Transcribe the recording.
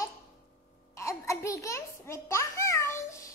It begins with the hi.